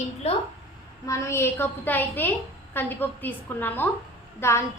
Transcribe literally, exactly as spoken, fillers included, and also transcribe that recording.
దీంట్లో మనం ఏ కప్పుతో అయితే కందిపప్పు తీసుకున్నామో దాంతో.